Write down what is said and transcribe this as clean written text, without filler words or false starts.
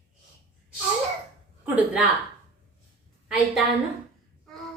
ಕುಡಿದ್ರಾ? ಆಯ್ತಾ ಅನ್ನು.